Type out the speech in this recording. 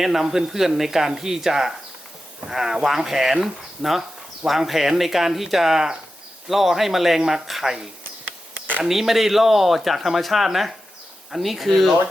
นะนำเพื่อนๆในการที่จะ วางแผนเนาะวางแผนในการที่จะ ล่อให้แมลงมาไข่ อันนี้ไม่ได้ล่อจากธรรมชาตินะ อันนี้คือ